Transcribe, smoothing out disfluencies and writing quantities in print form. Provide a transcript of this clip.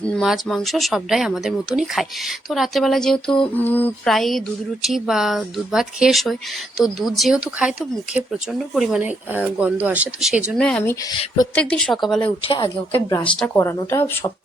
মাছ মাংস সবটাই আমাদের মতনই খায়। তো রাত্রেবেলা যেহেতু প্রায় দুধ রুটি বা দুধ ভাত খেয়ে শোয়, তো দুধ যেহেতু খায় তো মুখে প্রচণ্ড পরিমাণে গন্ধ আসে। তো সেই জন্যই আমি প্রত্যেক দিন সকালবেলায় উঠে আগে ওকে ব্রাশটা করানোটা সব।